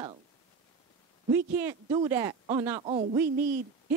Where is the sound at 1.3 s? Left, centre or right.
Centre.